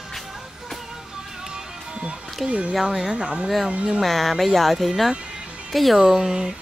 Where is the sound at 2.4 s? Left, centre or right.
Right.